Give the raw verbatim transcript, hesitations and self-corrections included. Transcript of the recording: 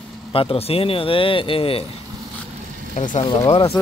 Patrocinio de eh, El Salvador Azul.